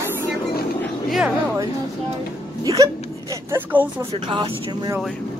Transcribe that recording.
Yeah, really. You could. This goes with your costume, really.